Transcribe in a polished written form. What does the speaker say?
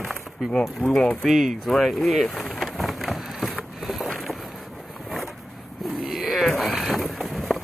We want these right here. Yeah.